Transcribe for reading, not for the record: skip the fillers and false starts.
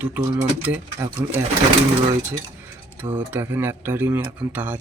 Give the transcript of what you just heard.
দুটোর মধ্যে এখন একটা ডিম রয়েছে। তো দেখেন একটা ডিম এখন।